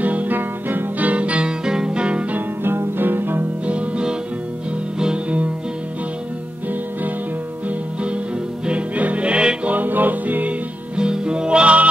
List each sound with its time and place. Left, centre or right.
0.0 s music: right
0.4 s music: right
2.3 s music: right
3.6 s music: right
8.6 s music: right
9.7 s music: right
11.0 s music: centre